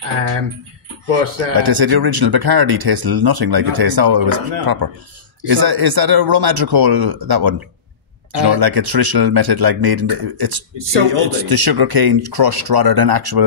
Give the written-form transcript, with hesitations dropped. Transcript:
But like they said, the original Bacardi tasted nothing like it tastes now. It was proper. Is that a rum agricole, that one? You know, like a traditional method, like made in the, it's the sugar cane crushed rather than actual.